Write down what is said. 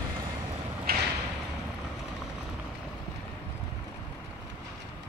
(no speech)